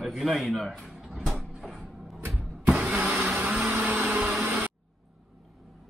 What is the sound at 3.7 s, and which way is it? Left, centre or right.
Vehicle, right.